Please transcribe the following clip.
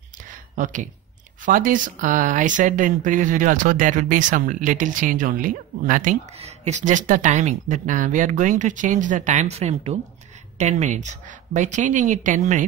Okay, for this I said in previous video also there will be some little change only, nothing. It's just the timing that we are going to change the time frame to 10 minutes. By changing it 10 minutes,